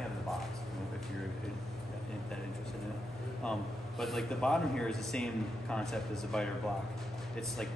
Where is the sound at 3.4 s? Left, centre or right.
Centre.